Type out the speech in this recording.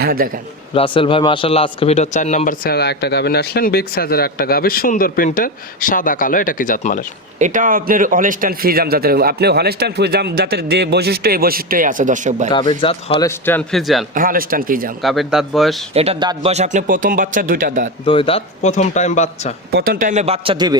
হ্যাঁ দেখেন। রাসেল ভাই মাশাআল্লাহ আজকে ভিডিও 4 নাম্বার ছেলে একটা গাভী নিয়ে আসলেন, বিগ সাইজের একটা গাভী, সুন্দর প্রিন্টের, সাদা কালো, এটা কি জাত মানের? এটা আপনার হলস্টাইন ফ্রিজিয়ান জাতের। আপনি হলস্টাইন ফ্রিজিয়ান জাতের যে বৈশিষ্ট্য, এই বৈশিষ্ট্যই আছে দর্শক ভাই। গাভীর জাত হলস্টাইন ফ্রিজিয়ান। Holstein Friesian. গাভীর দাঁত বয়স? এটা দাঁত বয়স আপনি প্রথম বাচ্চা, দুইটা দাঁত। দুই দাঁত, প্রথম টাইম বাচ্চা। প্রথম টাইমে বাচ্চা দেবে।